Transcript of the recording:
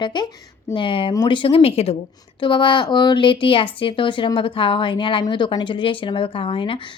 মুড়ির সঙ্গে মেখে দেবো। তো বাবা ও লেটই আসছে, তো সেরকমভাবে খাওয়া হয়নি। আর আমিও দোকানে চলে যাই, সেরকমভাবে খাওয়া হয় না।